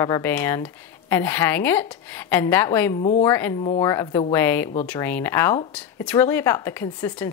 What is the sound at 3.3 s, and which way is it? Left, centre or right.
A woman's voice, centre.